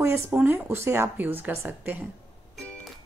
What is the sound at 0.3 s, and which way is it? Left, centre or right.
Speech, right.